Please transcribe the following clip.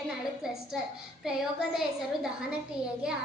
ನಾಡು cluster. ಪ್ರಯೋಗದ ಹೆಸರು ದಹನ ಕ್ರಿಯೆಗೆ.